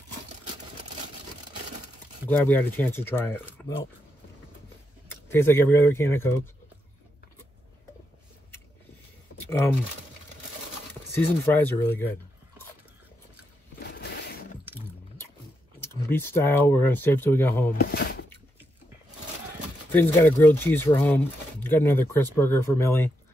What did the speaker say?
I'm glad we had a chance to try it. Well, tastes like every other can of Coke. Seasoned fries are really good. Beach style, we're going to save till we get home. Finn's got a grilled cheese for home. Got another crisp burger for Millie.